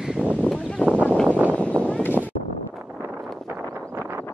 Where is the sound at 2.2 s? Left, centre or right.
Left.